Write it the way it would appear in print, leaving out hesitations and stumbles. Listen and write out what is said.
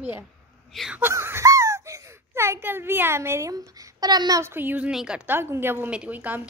भी है। साइकिल भी है मेरी, पर अब मैं उसको यूज़ नहीं करता क्योंकि अब वो मेरी कोई काम।